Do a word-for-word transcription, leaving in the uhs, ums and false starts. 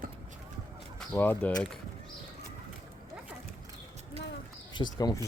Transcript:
Władek. Wszystko musisz.